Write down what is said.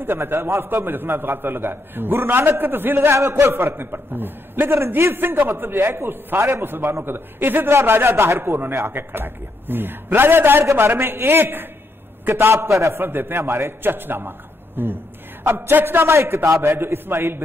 करना चाहता, वहां उसका मुजस्समा लगाया, गुरु नानक की तस्वीर लगाया, हमें कोई फर्क नहीं पड़ता। लेकिन रंजीत सिंह का मतलब यह है कि उस सारे मुसलमानों के, इसी तरह राजा दाहिर को उन्होंने आके खड़ा किया। राजा दाहिर के बारे में एक किताब का रेफरेंस देते हैं हमारे चचनामा का। अब चचनामा एक किताब है जो इस्माइल।